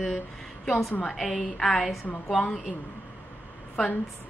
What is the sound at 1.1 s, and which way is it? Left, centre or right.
Speech, centre.